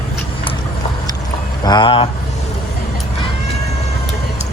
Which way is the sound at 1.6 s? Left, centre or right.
Centre.